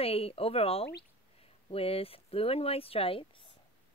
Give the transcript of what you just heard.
A overall with blue and white stripes.